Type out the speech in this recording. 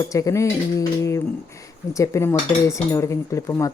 వచ్చాకని ఈ చెప్పిన ముద్ద వేసింది ఉడికిన క్లిప్.